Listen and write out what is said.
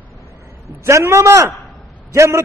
જન્મમાં જે